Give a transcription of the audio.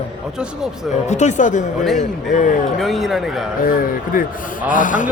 어쩔 수가 없어요. 예, 붙어 있어야 되는데. 연예인인데 예. 김영인이라는 애가. 예, 근데 아,